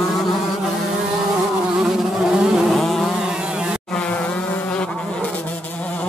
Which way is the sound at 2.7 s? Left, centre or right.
Centre.